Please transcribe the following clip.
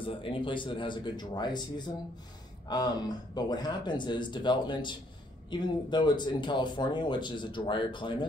Any place that has a good dry season. But what happens is development, even though it's in California, which is a drier climate,